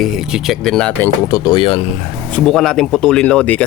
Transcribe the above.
I-check din natin kung totoo yun. Subukan natin putulin, Lodi.